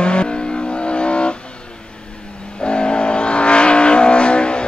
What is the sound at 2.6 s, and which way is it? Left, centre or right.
Vehicle, left.